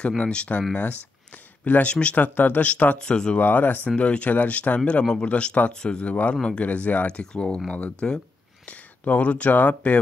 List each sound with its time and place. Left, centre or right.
0.2 s speech: centre
3.0 s speech: centre
3.3 s speech: left